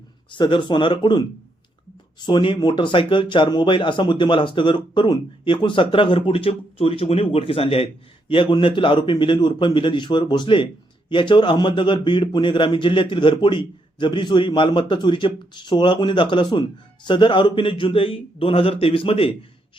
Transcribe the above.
सदर सोनाराकडून सोने, मोटरसायकल, चार मोबाईल असा मुद्देमाल हस्तगत करून एकूण 17 घरफोडीचे चोरीचे गुन्हे उघडकीस आणले आहेत. या गुन्ह्यातील आरोपी मिलिंद उर्फ मिलिंद ईश्वर भोसले याच्यावर अहमदनगर, बीड, पुणे ग्रामीण जिल्ह्यातील घरफोडी, जबरी चोरी, मालमत्ता चोरीचे 16 गुन्हे दाखल असून सदर आरोपीने जुलै 2023मध्ये.